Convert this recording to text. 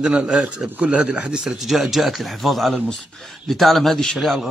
عندنا الآيات، كل هذه الأحاديث التي جاءت للحفاظ على المسلم، لتعلم هذه الشريعة.